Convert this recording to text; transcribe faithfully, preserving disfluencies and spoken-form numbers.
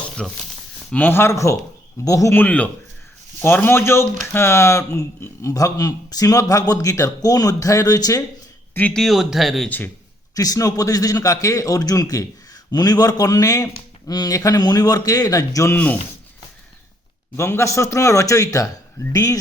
মহার্ঘ, বহুমূল্য। কর্মযোগ শ্রীমদ্ ভাগবত গীতার কোন অধ্যায়ে রয়েছে? তৃতীয় অধ্যায়ে রয়েছে। কৃষ্ণ উপদেশ দিয়েছেন কাকে? অর্জুনকে। মুনিবর কন্যে, এখানে মুনিবরকে না জন্ম। গঙ্গা স্তোত্রমের রচয়িতা ডি।